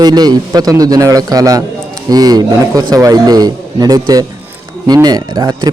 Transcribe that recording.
ಇಲ್ಲಿ 21 ದಿನಗಳ ಕಾಲ ಈ ಬೆನಕೋತ್ಸವ ಇಲ್ಲಿ ನಡೆಯುತ್ತೆ. ನಿನ್ನೆ ರಾತ್ರಿ.